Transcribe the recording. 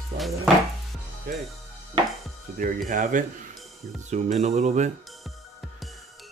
Slide out. Okay, so there you have it. Zoom in a little bit.